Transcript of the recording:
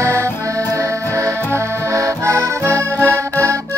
(no speech)